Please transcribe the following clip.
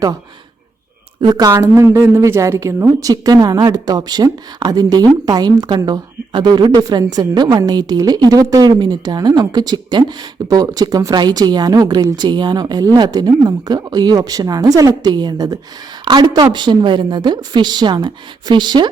കേട്ടോ. ഇത് കാണുന്നുണ്ട് എന്ന് വിചാരിക്കുന്നു. ചിക്കനാണ് അടുത്ത ഓപ്ഷൻ. അതിന്റെയും ടൈം കണ്ടോ, അതൊരു ഡിഫറൻസ് ഉണ്ട്. 180-ൽ 27 മിനിറ്റാണ് നമുക്ക് ചിക്കൻ. ഇപ്പോൾ ചിക്കൻ ഫ്രൈ ചെയ്യാനോ ഗ്രിൽ ചെയ്യാനോ എല്ലാത്തിനും നമുക്ക് ഈ ഓപ്ഷനാണ് സെലക്ട് ചെയ്യേണ്ടത്. അടുത്ത ഓപ്ഷൻ വരുന്നത് ഫിഷാണ്. ഫിഷ്.